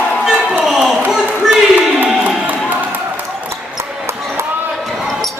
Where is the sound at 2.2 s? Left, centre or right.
Right.